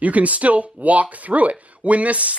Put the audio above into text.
You can still walk through it. When this